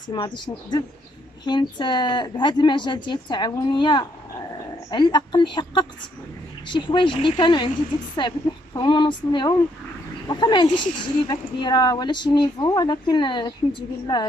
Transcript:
ما غاديش نكذب، حيت بهذا المجال ديال التعاونية على الأقل حققت شي حوايج اللي كانوا عندي ديك الساعة بغيت نحققهم ونوصل لهم، واخا ما عنديش شي تجربه كبيرة ولا شي niveau، ولكن الحمد لله.